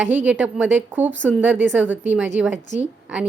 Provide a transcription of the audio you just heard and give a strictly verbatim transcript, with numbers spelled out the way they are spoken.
काही गेटअपमध्ये खूप सुंदर दिसत होती माझी भाची आणि.